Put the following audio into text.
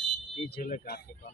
ती झलक आपके।